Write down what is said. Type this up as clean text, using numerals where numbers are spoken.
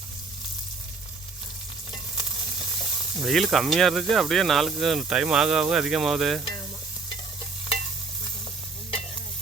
வெயில் கம்மியாக இருந்துச்சு, அப்படியே நாளுக்கு டைம் ஆக ஆக அதிகமாகுது. ஆமாம்.